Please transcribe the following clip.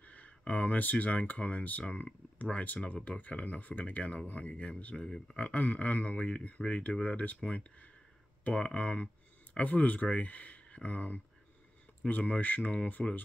As Suzanne Collins writes another book, I don't know if we're going to get another Hunger Games movie. I don't know what you really do with it at this point. But I thought it was great. It was emotional. I thought it was